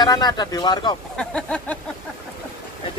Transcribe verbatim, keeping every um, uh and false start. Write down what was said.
Ada di warkop.